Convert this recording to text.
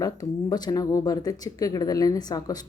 ತುಂಬ ಚೆನ್ನಾಗಿ ಹೂ ಬರುತ್ತೆ. ಚಿಕ್ಕ ಗಿಡದಲ್ಲೇ ಸಾಕಷ್ಟು.